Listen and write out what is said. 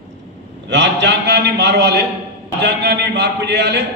రాజ్యాంగాన్ని మారవాలి, రాజ్యాంగాన్ని మార్పు చేయాలి.